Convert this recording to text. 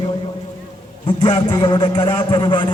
വിദ്യാർത്ഥികളുടെ കലാപരിപാടി.